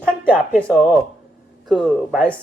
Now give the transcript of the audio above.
심판대 앞에서 그 말씀.